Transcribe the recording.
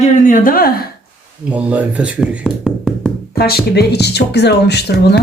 Görünüyor değil mi? Vallahi enfes gözüküyor. Taş gibi. İçi çok güzel olmuştur bunun.